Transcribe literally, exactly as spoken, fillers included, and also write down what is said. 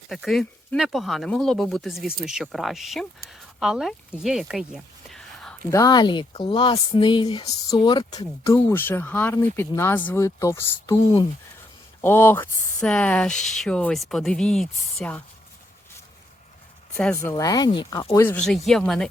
Таки непогане. Могло би бути, звісно, що кращим, але є, яке є. Далі класний сорт, дуже гарний під назвою Товстун. Ох, це щось, подивіться. Це зелені, а ось вже є в мене.